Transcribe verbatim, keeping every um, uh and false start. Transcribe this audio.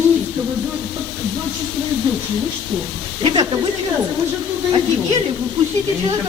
Зодчество и зодчие, вы что? Ребята, вы чего? Мы же туда идем. Офигели? Вы пустите человека.